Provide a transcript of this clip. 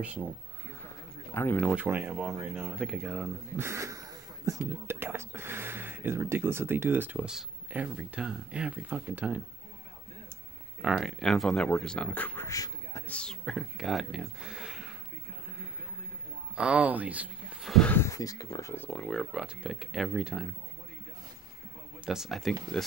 Personal. I don't even know which one I have on right now. I think I got on. This is ridiculous. It's ridiculous that they do this to us every time. Every fucking time. All right, NFL Network is not a commercial. I swear to God, man. Oh, these commercials, the one we were about to pick every time. I think this.